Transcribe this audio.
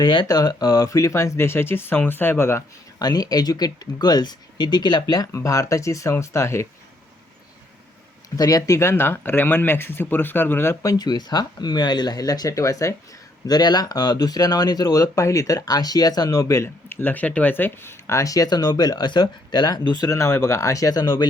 यात फिलिपाईन्स देशाची संस्था आहे बघा आणि एज्युकेट गर्ल्स ही देखील आपल्या भारताची संस्था आहे. तर या तिघांना रेमन मॅगसेसे पुरस्कार 2025 हा मिळालेला आहे, लक्षात ठेवायचा आहे. जर याला दुसऱ्या नावाने जर ओळख पाहिली तर आशियाचा नोबेल, लक्षात ठेवायचं आहे. आशियाचा नोबेल असं त्याला दुसरं नाव आहे बघा, आशियाचा नोबेल.